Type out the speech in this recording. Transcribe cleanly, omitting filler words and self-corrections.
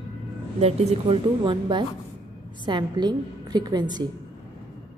That is equal to 1 by sampling frequency.